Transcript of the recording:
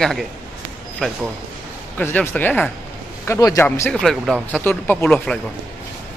Agi flight ko. Bukan sejam setengah ha. Kan 2 jam mesti ke flight ko bedau. 1.40 flight ko.